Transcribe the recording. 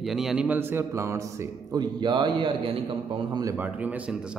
यानी एनिमल से और प्लांट्स से, और या ये ऑर्गेनिक कंपाउंड हम लेबॉर्ट्री में सिंथेसाइज।